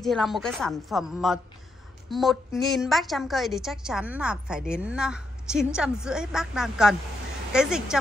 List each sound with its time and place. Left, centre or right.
0.0 s a woman's voice: centre